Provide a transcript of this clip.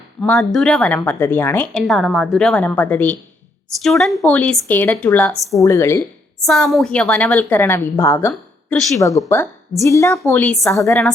മധുരവനം പദ്ധതിയാണ്. എന്താണ് മധുരവനം പദ്ധതി? സ്റ്റുഡന്റ് പോലീസ് കേഡറ്റുള്ള സ്കൂളുകളിൽ സാമൂഹ്യ വനവൽക്കരണ വിഭാഗം, കൃഷിവകുപ്പ്, ജില്ലാ പോലീസ് സഹകരണ